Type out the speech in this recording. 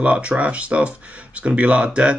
A lot of trash stuff. There's going to be a lot of death.